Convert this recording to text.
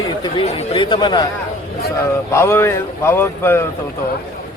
విపరీతమైన భావోద్వేగంతో.